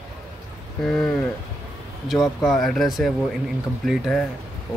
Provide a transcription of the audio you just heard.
जो आपका एड्रेस है वो इनकम्प्लीट है।